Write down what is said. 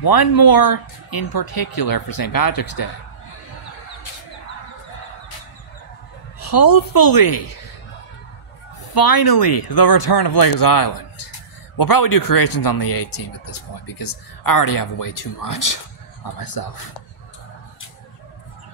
One more in particular for St. Patrick's Day. Hopefully, finally, the return of Legos Island. We'll probably do creations on the 18th at this point because I already have way too much on myself.